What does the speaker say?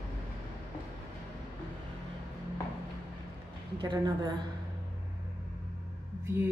Get another view.